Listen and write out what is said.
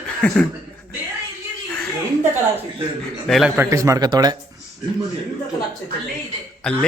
Dialogue practice ಮಾಡ್ಕೊತವಳೆ. ಅಲ್ಲೇ.